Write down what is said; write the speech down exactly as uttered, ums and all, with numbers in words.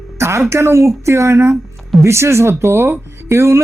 তার কেন মুক্তি হয় না? বিশেষত ইউনূস।